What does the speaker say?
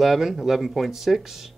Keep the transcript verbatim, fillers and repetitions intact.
eleven, eleven point six.